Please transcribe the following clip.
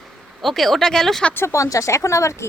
ওকে, ওটা গেল 750। এখন আবার কি?